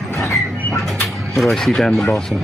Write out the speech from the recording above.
What do I see down the bottom?